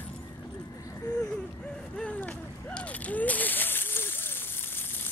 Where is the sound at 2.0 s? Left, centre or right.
Centre.